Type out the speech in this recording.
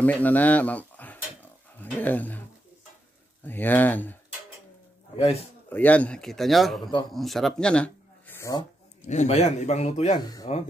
Na. Ayan. Ayan. Guys. Ayan, kita nyo? Sarap ito. Ang sarap niyan, ha. Oh. Iba yan, ibang luto yan. Oh.